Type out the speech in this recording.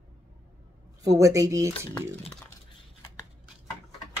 for what they did to you.